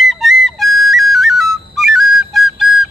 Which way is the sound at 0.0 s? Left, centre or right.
Centre.